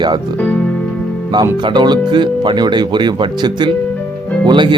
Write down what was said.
நாம் கடவுளுக்கு பணிவிடை புரியும் பட்சத்தில் உலகில்.